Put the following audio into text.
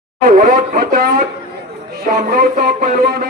वरद फाट्यात शामगावचा पैलवान.